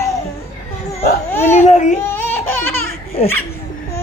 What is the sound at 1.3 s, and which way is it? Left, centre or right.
Speech, centre.